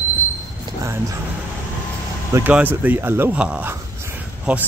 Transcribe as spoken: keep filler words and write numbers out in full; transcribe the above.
And the guys at the Aloha Hostel.